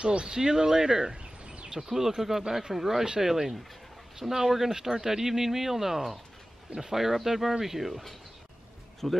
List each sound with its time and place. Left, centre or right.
0.0 s speech: right
1.7 s speech: centre
9.0 s speech: centre